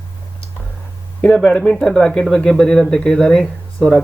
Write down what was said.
ಇನ್ನು badminton rocket ಬಗ್ಗೆ ಬರೀರಿ ಅಂತ ಕೇಳಿದ್ದಾರೆ. ಸೊ.